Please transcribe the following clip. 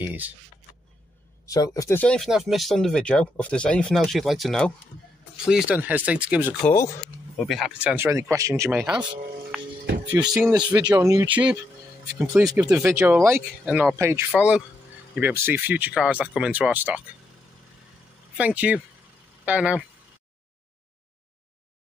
So if there's anything I've missed on the video, or if there's anything else you'd like to know, please don't hesitate to give us a call. We'll be happy to answer any questions you may have. If you've seen this video on YouTube, if you can please give the video a like and our page a follow, you'll be able to see future cars that come into our stock. Thank you. Bye now.